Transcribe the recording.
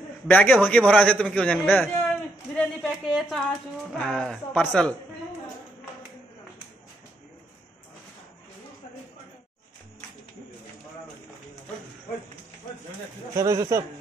ব্যাগে কি ভরা আছে তুমি কেউ জানবে? বিরিয়ানি প্যাকেট, চানাচুর, হ্যাঁ, parcel. Sir, sir.